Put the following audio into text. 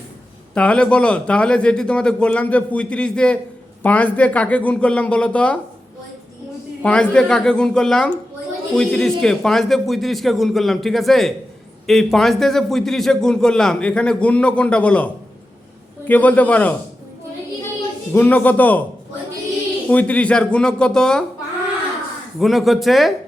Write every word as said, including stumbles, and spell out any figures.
তাহলে বলো, তাহলে যেটি তোমাদের বললাম যে পঁয়ত্রিশ দিয়ে পাঁচ দিয়ে কাকে গুণ করলাম বলো তো? পাঁচ দিয়ে কাকে গুণ করলাম? পঁয়ত্রিশকে। পাঁচ দিয়ে পঁয়ত্রিশকে গুণ করলাম, ঠিক আছে? এই পাঁচ দিয়ে যে পঁয়ত্রিশে গুণ করলাম, এখানে গুণ্য কোনটা বলো? কে বলতে পারো? গুণ্য কত? পঁয়ত্রিশ। আর গুণক কত? গুণক হচ্ছে।